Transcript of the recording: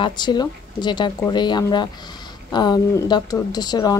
ছিল, যেটা করেই আমরা ডক্টর উদ্দেশ্যে রওনা।